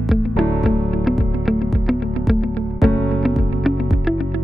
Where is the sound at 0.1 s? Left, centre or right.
Centre.